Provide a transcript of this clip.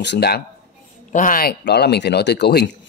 Xứng đáng. Thứ hai đó là mình phải nói tới cấu hình.